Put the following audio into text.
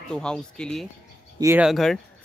तो हाँ उसके लिए ये रहा घर।